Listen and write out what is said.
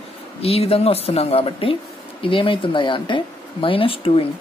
ఈ విధంగా వస్తున్నాం కాబట్టి ఇదేమవుతుందయ్యా అంటే -2 ఇంటూ.